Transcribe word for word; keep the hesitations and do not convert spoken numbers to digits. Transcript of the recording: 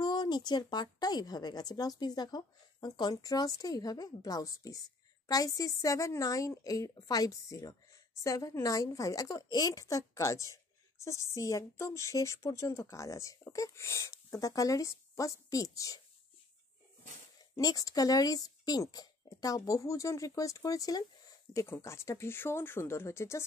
নিচের পার্টটা এইভাবে গেছে। ব্লাউজ পিস দেখাও। কন্ট্রাস্টে এইভাবে blouse piece. Price is seven nine eight five zero, seven nine five. একদম এন্ড তক কাজ, জাস্ট সি, একদম শেষ পর্যন্ত কাজ আছে। Okay, the colour is was peach. Next colour is pink. এটা বহুজন রিকোয়েস্ট করেছিলেন। দেখুন, কাজটা ভীষণ সুন্দর হয়েছে, জাস্ট।